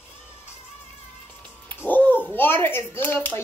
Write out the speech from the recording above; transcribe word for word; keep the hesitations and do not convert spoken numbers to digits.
Ooh, water is good for